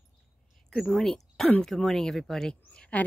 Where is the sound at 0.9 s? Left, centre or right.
Centre.